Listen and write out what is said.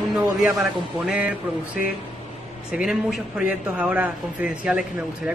Un nuevo día para componer, producir. Se vienen muchos proyectos ahora confidenciales que me gustaría.